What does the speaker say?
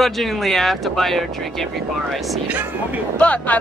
Begrudgingly, I have to buy her a drink every bar I see. But I